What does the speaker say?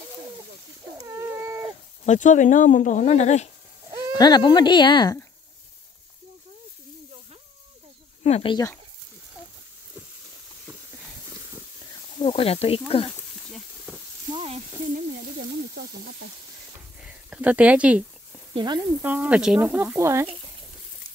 Mà chua về nó muốn bỏ nó ra đây. Nó là bông mất đi à. Mà bây giờ. Ô, có nhà tôi ít cơ. Có tôi té gì? Bà chị nó có qua ấy.